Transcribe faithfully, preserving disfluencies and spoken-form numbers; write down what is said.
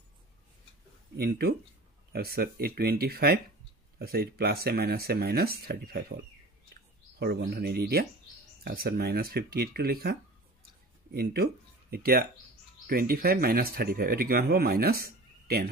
Into তাৰপিছত এই twenty five তাৰপিছত এই প্লাছে মাইনাছে minus thirty five হ'ল সৰু বন্ধনী দি দিয়া তাৰপিছত মাইনাছ ফিফটি এইটটো লিখা ইনটু এতিয়া twenty five minus thirty five এইটো কিমান হ'ব মাইনাছ।